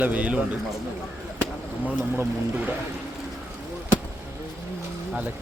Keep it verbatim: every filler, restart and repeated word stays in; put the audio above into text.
വെയിലുണ്ട്. നമ്മൾ നമ്മുടെ മുണ്ടൂടെ അലക്കി.